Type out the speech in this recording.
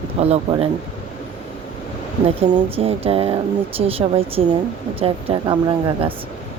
Follow করেন। দেখেন এই যে এটা নিশ্চয়ই সবাই চিনেন, এটা একটা কামরাঙ্গা গাছ।